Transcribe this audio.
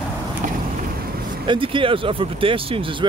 Indicators are for pedestrians as